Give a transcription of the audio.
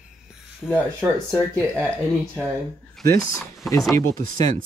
Do not short circuit at any time. This is able to sense.